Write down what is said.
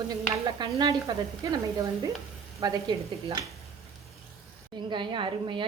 கொஞ்சம் நல்ல கண்ணாடி பதத்துக்கு நம்ம இதை வந்து வதக்கி எடுத்துக்கலாம். வெங்காயம் அருமையாக.